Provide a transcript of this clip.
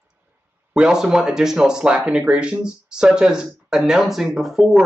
We also want additional Slack integrations, such as announcing before